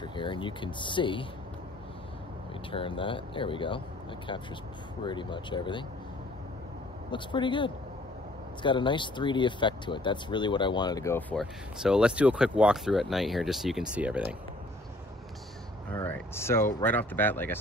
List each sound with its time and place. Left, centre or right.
0.0 s speech: centre
2.7 s speech: left
5.0 s speech: centre
7.1 s speech: centre
15.9 s speech: centre